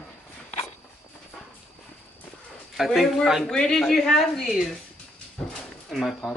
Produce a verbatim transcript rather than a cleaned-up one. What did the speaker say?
Where, I think I, where, where did you have these? In my pocket.